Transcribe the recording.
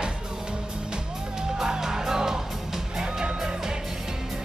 Pájaro, el que perseguir.